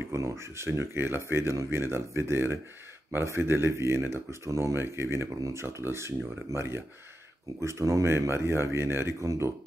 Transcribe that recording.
Riconosce, segno che la fede non viene dal vedere, ma la fede le viene da questo nome che viene pronunciato dal Signore, Maria. Con questo nome Maria viene ricondotta.